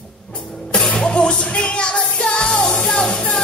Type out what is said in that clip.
我不是你要的狗。